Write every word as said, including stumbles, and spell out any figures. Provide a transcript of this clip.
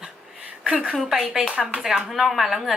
คือคือไปไปทำกิจกรรมข้างนอกมาแล้วเหงื่อ